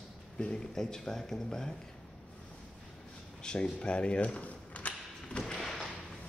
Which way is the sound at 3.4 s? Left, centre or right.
Centre.